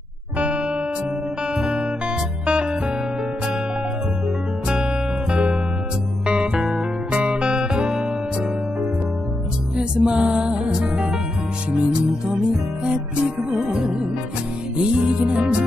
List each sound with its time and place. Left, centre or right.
0.4 s music: right
1.5 s guitar: centre
2.4 s music: right
5.3 s music: right
9.8 s music: right
13.6 s music: centre
14.8 s music: right